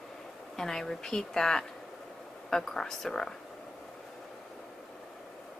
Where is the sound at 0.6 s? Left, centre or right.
Centre.